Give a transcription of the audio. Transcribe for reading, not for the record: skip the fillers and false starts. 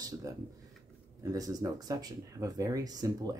Of them, and this is no exception, have a very simple